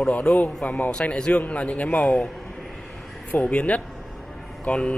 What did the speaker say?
Đỏ đô và màu xanh đại dương là những cái màu phổ biến nhất. Còn